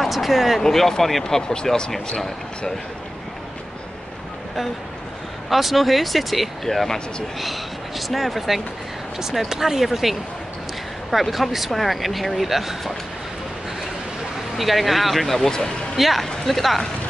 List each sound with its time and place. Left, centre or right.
0.0 s speech: centre
0.6 s speech: centre
1.2 s speech: centre
5.5 s speech: centre
8.1 s speech: centre
14.6 s speech: centre
16.0 s speech: centre